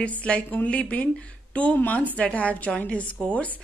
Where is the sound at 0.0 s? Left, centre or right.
Left.